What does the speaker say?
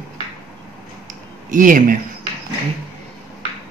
EMF. Okay.